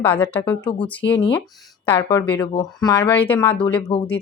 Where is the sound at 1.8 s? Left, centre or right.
Centre.